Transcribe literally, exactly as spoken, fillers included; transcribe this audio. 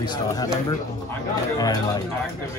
Straw Hat member, and like.